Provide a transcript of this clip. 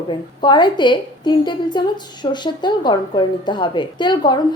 কড়াইতে 3 টেবিল চামচ সর্ষের তেল গরম করে নিতে হবে। তেল গরম।